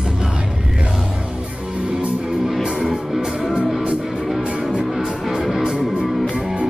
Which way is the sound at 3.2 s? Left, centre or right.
Centre.